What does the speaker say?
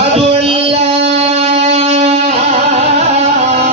أن لا.